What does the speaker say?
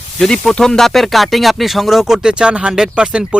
যদি প্রথম ধাপের কাটিং আপনি সংগ্রহ করতে চান 100%